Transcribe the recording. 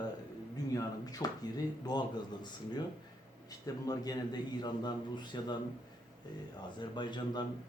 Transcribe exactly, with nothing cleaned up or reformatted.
Dünyanın birçok yeri doğalgazla ısınıyor. İşte bunlar genelde İran'dan, Rusya'dan, e, Azerbaycan'dan.